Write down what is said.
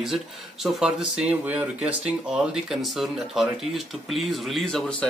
So for the same, we are requesting all the concerned authorities to please release our.